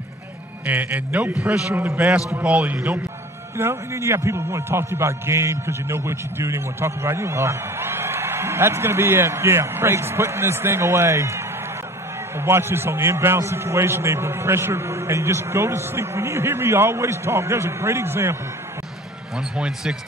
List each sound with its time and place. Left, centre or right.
0.7 s speech: right
1.4 s speech: centre
3.5 s a man's voice: right
19.5 s speech: centre